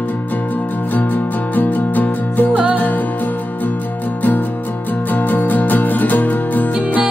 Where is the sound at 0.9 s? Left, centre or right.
Left.